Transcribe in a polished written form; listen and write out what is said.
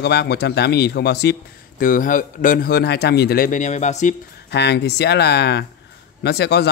Các bác 180.000 không bao ship. Từ đơn hơn 200.000 trở lên bên em mới bao ship. Hàng thì sẽ là nó sẽ có.